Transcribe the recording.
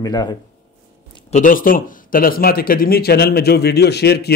मिला है। तो दोस्तों, तिलिस्मात अकेडमी चैनल में जो वीडियो शेयर किए।